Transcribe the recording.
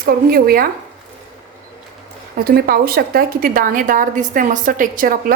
करून घेऊया. तुम्ही पाहू शकता किती दाणेदार दिसतंय मस्त टेक्स्चर आपलं.